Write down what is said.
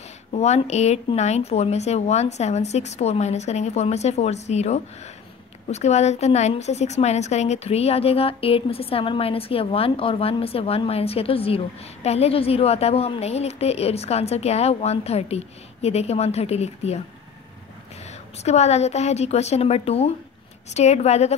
1894 में से 1764 माइनस करेंगे, 4 में से 4 0। उसके बाद आ जाता है 9 में से 6 माइनस करेंगे 3 आ जाएगा। 8 में से 7 माइनस किया 1 और 1 में से 1 माइनस किया तो 0। पहले जो 0 आता है वो हम नहीं लिखते और इसका आंसर क्या है 130। ये देखें 130 लिख दिया। उसके बाद आ जाता है जी question number 2, state whether the